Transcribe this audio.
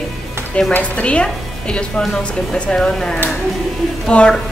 De maestría. Ellos fueron los que empezaron a, por